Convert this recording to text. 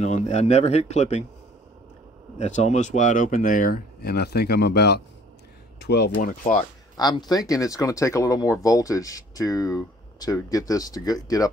I never hit clipping. That's almost wide open there, and I think I'm about 12, 1 o'clock. I'm thinking it's going to take a little more voltage to get this to get up.